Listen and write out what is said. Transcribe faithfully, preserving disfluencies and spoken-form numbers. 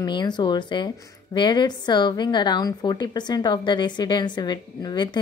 Main source है, where it's serving around forty percent of the residents with.